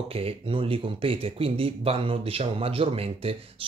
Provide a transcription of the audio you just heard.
che non gli compete, quindi vanno, diciamo, maggiormente